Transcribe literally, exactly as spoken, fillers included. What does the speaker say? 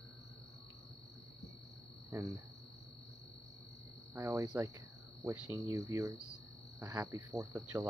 And I always like wishing you viewers a happy fourth of July.